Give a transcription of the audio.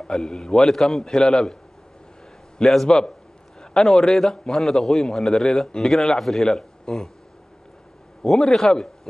الوالد كان هلالابي لأسباب. أنا والريده مهند أخوي مهند الريده بقينا نلعب في الهلال وهو مريخابي.